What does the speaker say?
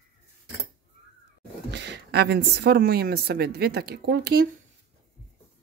A więc sformujemy sobie dwie takie kulki.